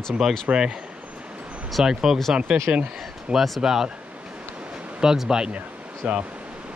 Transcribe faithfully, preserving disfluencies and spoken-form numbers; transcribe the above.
Some bug spray so I can focus on fishing, less about bugs biting you. So.